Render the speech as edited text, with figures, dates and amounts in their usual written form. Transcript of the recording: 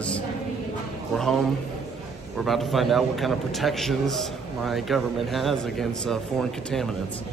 We're home. We're about to find out what kind of protections my government has against foreign contaminants.